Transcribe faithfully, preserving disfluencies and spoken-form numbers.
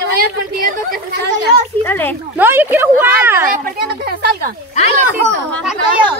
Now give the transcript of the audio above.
Que vaya perdiendo que se salga. Dale. No, yo quiero jugar. Que vaya perdiendo que se salga. Ay, no.